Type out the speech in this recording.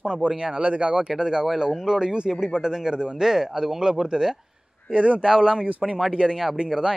பண்ண போகிறீங்க, நல்லதுக்காகவா கெட்டதுக்காகவா, இல்லை உங்களோட யூஸ் எப்படிப்பட்டதுங்கிறது வந்து அது உங்களை பொறுத்தது. எதுவும் தேவையில்லாமல் யூஸ் பண்ணி மாட்டிக்காதீங்க அப்படிங்கிறதான்.